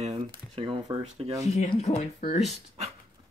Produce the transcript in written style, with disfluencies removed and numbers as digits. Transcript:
So you're going first again? Yeah, I'm going first.